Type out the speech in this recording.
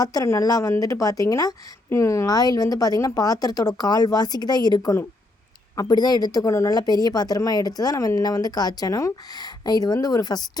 பாத்திரம் நல்லா வந்துட்டு பார்த்திங்கன்னா ஆயில் வந்து பார்த்திங்கன்னா பாத்திரத்தோட கால்வாசிக்கு தான் இருக்கணும். அப்படி தான் எடுத்துக்கணும். நல்லா பெரிய பாத்திரமாக எடுத்து தான் நம்ம எண்ணெய் வந்து காய்ச்சணும். இது வந்து ஒரு ஃபஸ்ட்டு.